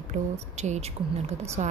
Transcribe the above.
చేయించుకుంటున్నారు కదా, సో.